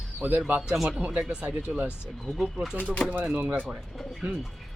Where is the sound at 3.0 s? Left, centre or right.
Centre.